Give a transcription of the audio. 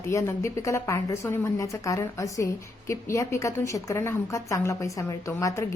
या नगदी पिकाला पांढरे सोने म्हणण्याचं कारण असे की या पिकातून शेतकऱ्यांना हमखास चांगला पैसा मिळतो. मात्र.